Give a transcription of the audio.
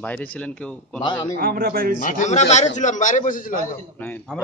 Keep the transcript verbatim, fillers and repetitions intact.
বাইরে ছিলেন কেউ কোনো জায়গায়? আমরা বাইরে আমরা বাইরে ছিলাম, বাইরে বসেছিলাম। মানে।